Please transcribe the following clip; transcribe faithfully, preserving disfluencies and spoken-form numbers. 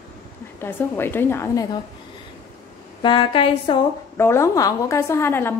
Trà xước vị trí nhỏ thế này thôi. Và cây số độ lớn ngọn của cây số hai này là.